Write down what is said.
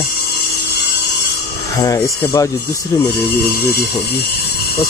हाँ, इसके बाद जो दूसरी मेरी वीडियो होगी।